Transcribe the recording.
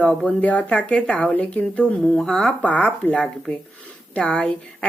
লবণ দেওয়া থাকে তাহলে কিন্তু মহা পাপ লাগবে। তাই।